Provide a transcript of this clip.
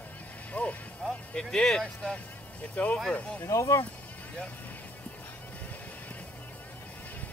Oh, it did. It's over. It's over? Yep.